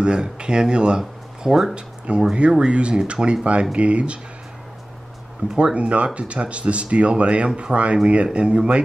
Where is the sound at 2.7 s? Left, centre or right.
Right.